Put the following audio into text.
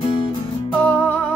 Oh.